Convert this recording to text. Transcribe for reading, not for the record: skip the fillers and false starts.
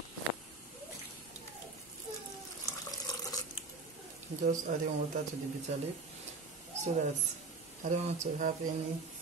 Just adding water to the bitterleaf so that I don't want to have any